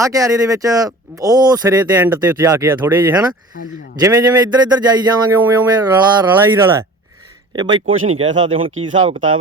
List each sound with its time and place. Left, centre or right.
0.0 s speech: centre
7.9 s speech: right
8.2 s speech: centre